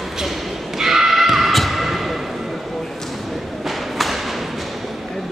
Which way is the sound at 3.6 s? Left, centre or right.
Centre.